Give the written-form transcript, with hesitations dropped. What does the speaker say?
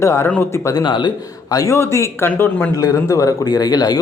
614 அயோத்தி கண்டோன்மெண்ட்லேருந்து வரக்கூடிய ரயில்.